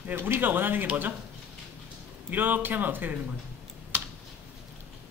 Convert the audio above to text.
네, 우리가 원하는 게 뭐죠? 이렇게 하면 어떻게 되는 거예요?